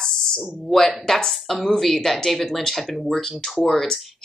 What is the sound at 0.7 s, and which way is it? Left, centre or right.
Speech, centre.